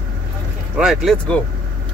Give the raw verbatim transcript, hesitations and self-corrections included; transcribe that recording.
Okay. Right, let's go.